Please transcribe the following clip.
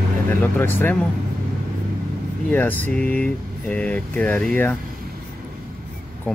En el otro extremo, y así quedaría.